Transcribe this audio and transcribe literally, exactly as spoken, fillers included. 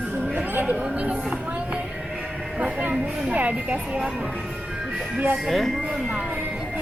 Ini diputihin semua ini. Biar kering dulu, Iya, dikasih warna. Biar kering dulu, nah.